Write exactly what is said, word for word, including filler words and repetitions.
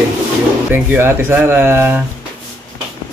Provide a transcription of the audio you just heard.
Yung thank you, Ate Sara.